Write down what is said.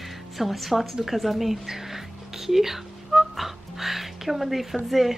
São as fotos do casamento que eu mandei fazer.